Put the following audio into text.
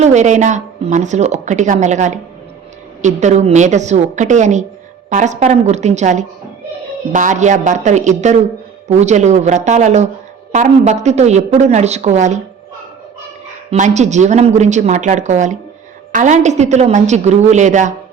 వేరైనా మనసులు ఒక్కటిగా మెలగాలి. ఇద్దరూ మేధస్సు ఒక్కటే అని పరస్పరం గుర్తించాలి. భార్య భర్తలు ఇద్దరూ పూజలు వ్రతాలలో పరమ భక్తితో ఎప్పుడూ నడుచుకోవాలి. మంచి జీవనం గురించి మాట్లాడుకోవాలి. అలాంటి స్థితిలో మంచి గురువు లేదా